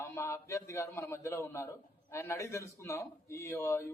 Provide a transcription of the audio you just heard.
మా అభ్యర్థి గారు మన మధ్యలో ఉన్నారు. ఆయన అడిగి తెలుసుకుందాం. ఈ